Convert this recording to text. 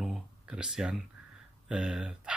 ክርስቲያን።